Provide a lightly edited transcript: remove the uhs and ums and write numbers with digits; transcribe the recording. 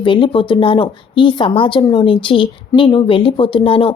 వెళ్ళిపోతున్నాను. ఈ సమాజంలో నుంచి నేను వెళ్ళిపోతున్నాను.